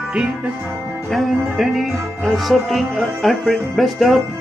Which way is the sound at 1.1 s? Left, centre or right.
Centre.